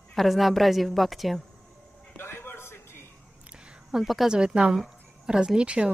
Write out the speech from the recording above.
О разнообразии в бхакти. Он показывает нам различия.